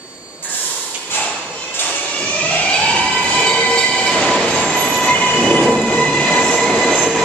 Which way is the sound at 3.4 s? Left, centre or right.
Left.